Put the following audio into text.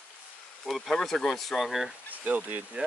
Well, the peppers are going strong here. Still, dude. Yeah.